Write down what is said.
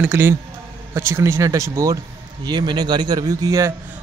Clean, अच्छी condition है dashboard. ये मैंने गाड़ी का रिव्यू किया है।